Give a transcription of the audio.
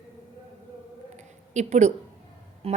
ఇప్పుడు.